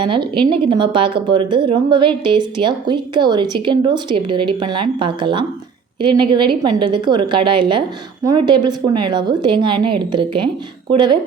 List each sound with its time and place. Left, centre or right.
0.0 s a woman's voice: centre